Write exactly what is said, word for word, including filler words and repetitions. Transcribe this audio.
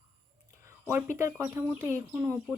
অর্পিতার কথা মতো এখন অপর।